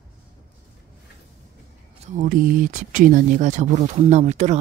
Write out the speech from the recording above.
우리 집주인 언니가 저보러 돈나물 뜰어.